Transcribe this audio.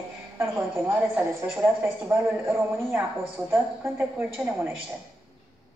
În continuare s-a desfășurat festivalul România 100, cântecul ce ne unește.